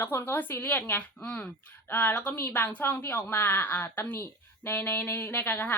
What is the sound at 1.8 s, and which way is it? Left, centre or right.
A woman's voice, left.